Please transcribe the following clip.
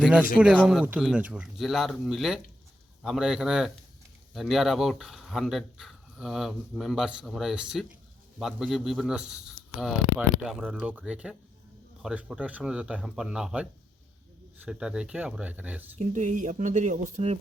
দিনাজপুর এবং উত্তর দিনাজপুর জেলার মিলে আমরা এখানে near about 100 members আমরা এসেছি। বাদবাকি বিভিন্ন পয়েন্টে আমরা লোক রেখে ফরেস্ট প্রোটেকশনও যাতে হ্যাম্পার না হয় সেটা রেখে আমরা এখানে এসেছি। কিন্তু এই আপনাদের এই অবস্থানের।